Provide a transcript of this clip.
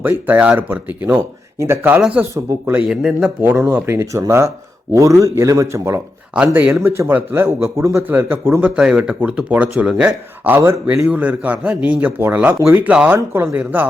தயார்படுத்திக்கணும். இந்த கலச சொம்புக்குள்ள என்னென்ன போடணும் அப்படின்னு சொன்னா, ஒரு எலுமிச்சம்பழம். அந்த எலுமிச்சம்பழத்தில் உங்கள் குடும்பத்தில் இருக்க குடும்பத் தலைவர்கிட்ட கொடுத்து போட சொல்லுங்க. அவர் வெளியூரில் இருக்காருன்னா நீங்கள் போடலாம். உங்கள் வீட்டில் ஆண் குழந்தை இருந்தால்